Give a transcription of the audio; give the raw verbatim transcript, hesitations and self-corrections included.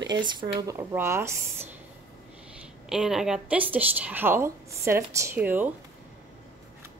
Is from Ross, and I got this dish towel, set of two.